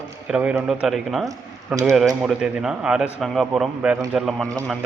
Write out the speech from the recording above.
22వ తారీఖున 2023 తేదీన ఆర్ఎస్ రంగాపురం, బేతంచెర్ల మండలం, నంద్యాల.